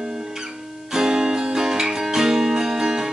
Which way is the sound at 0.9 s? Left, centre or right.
Right.